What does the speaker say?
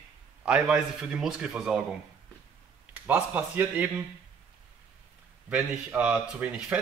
Eiweiße für die Muskelversorgung. Was passiert eben, wenn ich zu wenig Fett